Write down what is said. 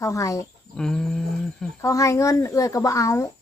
เขาให้ อืม เขาให้เงินเอื้อยก็บ่เอา